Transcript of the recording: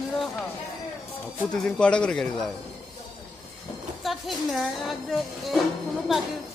হয়। প্রতিদিন কয়টা করে গাড়ি যায়? তা ঠিক না, কোনো পার্টির।